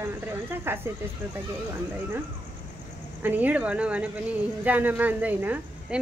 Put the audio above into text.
मात्रै भन्छ, खासै त्यस्तो त केही भन्दैन। अनि हिँड भन भने पनि जान मान्दैन।